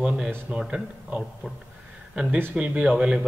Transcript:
S0 and output, and this will be available.